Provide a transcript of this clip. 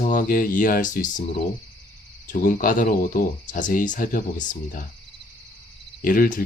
풍성하게 이해할 수 있으므로 조금 까다로워도 자세히 살펴보겠습니다. 예를